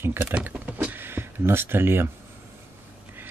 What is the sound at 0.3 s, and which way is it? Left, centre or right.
Speech, centre.